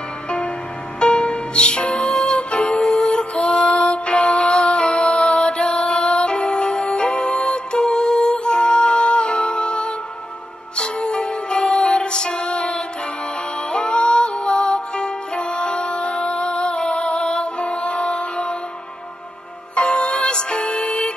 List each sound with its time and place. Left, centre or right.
0.9 s music: left
2.5 s music: left
2.8 s music: centre
3.3 s music: left
7.8 s music: centre
8.5 s music: left
11.0 s music: left
16.3 s music: left
19.7 s music: left